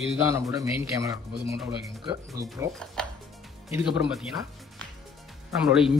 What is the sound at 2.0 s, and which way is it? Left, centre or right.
Speech, centre.